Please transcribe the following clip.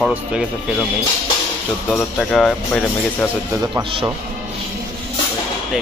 খরচ হয়ে গেছে ফেরমে 14,000 টাকা, ফেরমে গেছে 14,500।